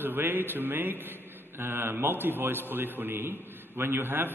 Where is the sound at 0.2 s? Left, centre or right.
Right.